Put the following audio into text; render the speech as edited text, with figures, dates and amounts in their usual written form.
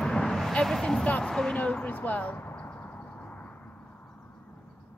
Everything starts going over as well.